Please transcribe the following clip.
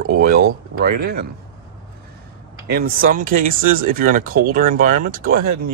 Oil right in. In some cases, if you're in a colder environment, go ahead and